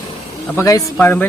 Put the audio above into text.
അപ്പൊ ഗൈസ്, പഴംപൊരി.